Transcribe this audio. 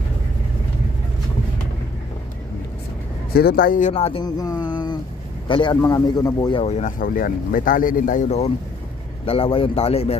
Sino tayo yun ating talian mga amigo na buyaw, yun nasa hulihan. May tali din tayo doon. Dalawa yung tali.